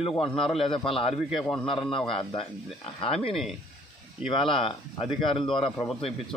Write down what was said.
కొంటున్నారు లేదా పలానా ఆర్బీకే కొంటున్నారన్న ఒక హామీని ఇవాళ అధికారుల ద్వారా ప్రభుత్వం ఇప్పించ.